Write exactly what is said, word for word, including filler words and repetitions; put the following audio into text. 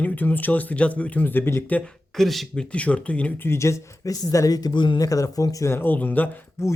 Yine ütümüzü çalıştıracağız ve ütümüzle birlikte kırışık bir tişörtü yine ütüleyeceğiz ve sizlerle birlikte bu ürünün ne kadar fonksiyonel olduğunu da bu.